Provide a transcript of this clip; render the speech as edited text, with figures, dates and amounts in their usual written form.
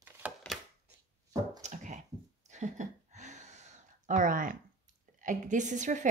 Okay. All right. This is referring